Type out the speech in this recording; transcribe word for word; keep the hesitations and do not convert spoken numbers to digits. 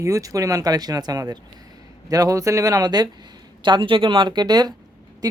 Huge পরিমাণ collection আছে আমাদের। যারা হোলসেল নেবেন, আমাদের চাঁদনি চকের মার্কেটের।